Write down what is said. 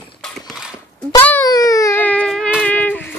Boom!